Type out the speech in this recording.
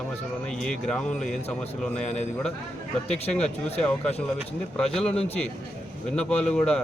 సమస్యలు ఉన్నాయి, ఏ గ్రామంలో ఏం సమస్యలు ఉన్నాయి అనేది కూడా ప్రత్యక్షంగా చూసే అవకాశం లభించింది. ప్రజల నుంచి విన్నపాలు కూడా.